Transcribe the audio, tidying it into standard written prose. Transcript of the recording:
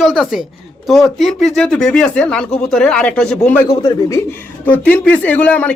চলতেছে। তো 3 পিস যেহেতু বেবি আছে নান কবুতরের, আর একটা হচ্ছে বোম্বাই কবুতরের বেবি, তো 3 পিস এগুলা মানে।